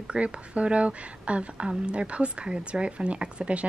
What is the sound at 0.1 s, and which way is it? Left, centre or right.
Speech, right.